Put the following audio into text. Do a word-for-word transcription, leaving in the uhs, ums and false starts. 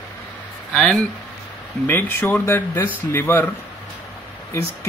And make sure that this lever is